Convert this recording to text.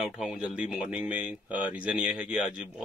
उठा हूँ जल्दी मॉर्निंग में। रीज़न ये है कि आज बहुत